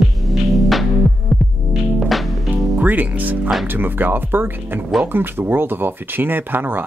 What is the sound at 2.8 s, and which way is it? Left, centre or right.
Music, right.